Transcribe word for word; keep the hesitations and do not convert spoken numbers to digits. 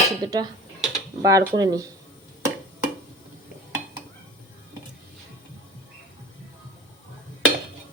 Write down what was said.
সিদ্ধটা বার করে নিই।